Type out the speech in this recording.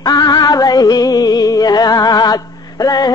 आ रही है।